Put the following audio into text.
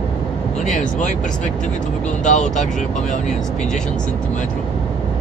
No nie wiem, z mojej perspektywy to wyglądało tak, że chyba miał, nie wiem, z 50 cm.